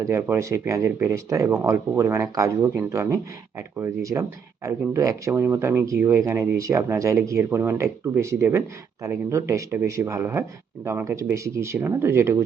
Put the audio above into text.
দেওয়ার পরে সেই পেঁয়াজের বেরেস্তা এবং অল্প পরিমাণে কাজুও কিন্তু আমি অ্যাড করে দিয়েছিলাম। আর কিন্তু 1 চামচ মতো আমি ঘিও এখানে দিয়েছি। আপনারা চাইলে ঘিয়ের পরিমাণটা একটু বেশি দেবেন, তাহলে কিন্তু টেস্টটা বেশি ভালো হয়। কিন্তু আমার কাছে বেশি ঘি ছিল না, তো যেটুকু।